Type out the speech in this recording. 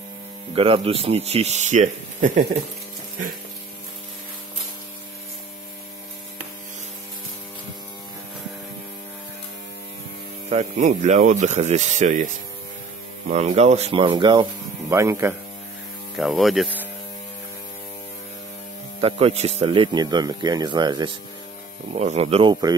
Градусничище. Так, ну для отдыха здесь все есть. Мангал, шмангал, банька, колодец. Такой чисто летний домик, я не знаю, здесь можно дров привезти.